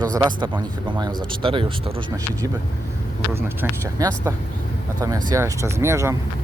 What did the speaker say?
Rozrasta, bo oni chyba mają za cztery już to różne siedziby w różnych częściach miasta. Natomiast ja jeszcze zmierzam.